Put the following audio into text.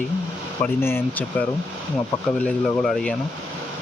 పడినాయని చెప్పారు. మా పక్క విలేజ్లో కూడా అడిగాను.